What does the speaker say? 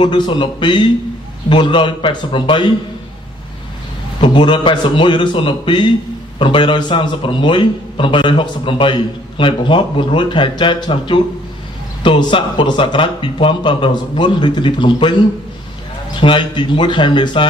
ឬ012 488 981ឬ012 836 868 ថ្ងៃពហុ4រោចខែចែកឆ្នាំជូតទោស័កពុទ្ធសករាជ2564រាជធានីភ្នំពេញថ្ងៃទី1ខែមេសា។